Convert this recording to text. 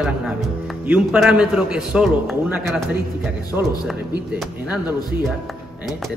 Las naves. Y un parámetro que solo, o una característica que solo se repite en Andalucía, ¿eh?